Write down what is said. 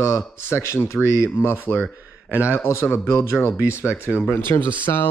Section 3 muffler. And I also have a Build Journal B-Spec tune. But in terms of sound,